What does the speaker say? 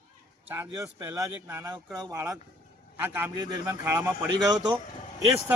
4 દિવસ પહેલાં જ એક નાનકડો બાળક આ કામગીરી દરમિયાન ખાડામાં પડી ગયો હતો. એ.